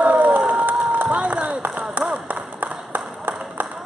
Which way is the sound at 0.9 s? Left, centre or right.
Right.